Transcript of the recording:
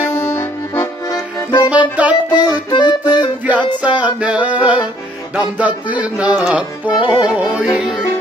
Nu m-am dat bătut în viața mea, n-am dat înapoi.